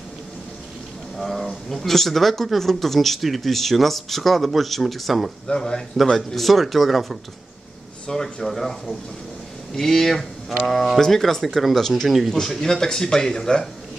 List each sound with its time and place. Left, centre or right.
1.1 s speech: centre
5.5 s a man's voice: centre
6.1 s speech: centre
8.1 s a man's voice: centre
8.5 s a man's voice: centre
10.7 s speech: centre
11.0 s a man's voice: centre
12.4 s a man's voice: centre